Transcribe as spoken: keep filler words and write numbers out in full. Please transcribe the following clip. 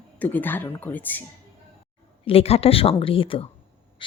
তোকে ধারণ করেছি। লেখাটা সংগৃহীত।